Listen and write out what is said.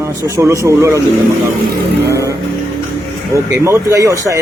So, solo-solo lang gid makaron. Okay, maot kayo sa